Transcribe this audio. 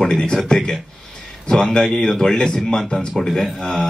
ಈಗ ಸದ್ಯಕ್ಕೆ. ಸೊ ಹಂಗಾಗಿ ಇದೊಂದು ಒಳ್ಳೆ ಸಿನಿಮಾ ಅಂತ ಅನ್ಸ್ಕೊಂಡಿದೆ.